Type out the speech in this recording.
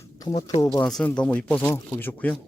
토마토 밭은 너무 이뻐서 보기 좋고요.